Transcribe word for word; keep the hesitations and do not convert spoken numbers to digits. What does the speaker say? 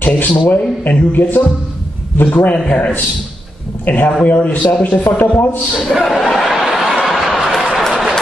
Takes them away, and who gets them? The grandparents. And haven't we already established they fucked up once?